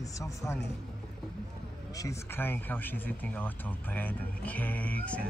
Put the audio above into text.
It's so funny. She's crying how she's eating a lot of bread and cakes and